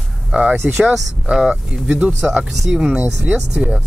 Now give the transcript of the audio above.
А сейчас ведутся активные следствия.